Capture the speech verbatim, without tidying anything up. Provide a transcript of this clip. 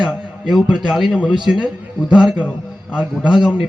એ ઉપર ચાલીને મનુષ્યને ઉદ્ધાર કરો. આ ગુઢા ગામની.